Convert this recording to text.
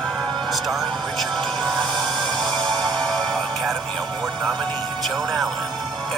Starring Richard Gere. Academy Award nominee Joan Allen.